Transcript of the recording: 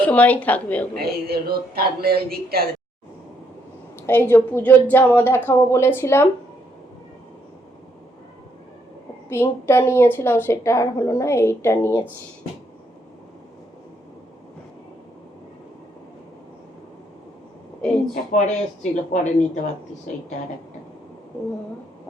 সময় থাকবে ওগুলো। এই যে রোদ থাকলে ওই দিকটা। এই যে পুজোর জামা দেখাবো বলেছিলাম, পিঙ্কটা নিয়েছিলাম, সেটা আর হলো না, এইটা নিয়েছি। এই যে। পরে এসেছিল, পরে নিতে পারতিস এইটা আর একটা। না।